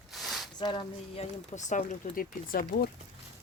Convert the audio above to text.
Зараз я їм поставлю туди під забор.